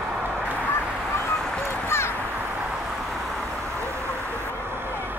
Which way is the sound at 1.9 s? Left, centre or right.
Left.